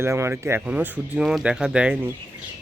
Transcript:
এলাম আর কি। এখনও সূর্যি মামা দেখা দেয়নি।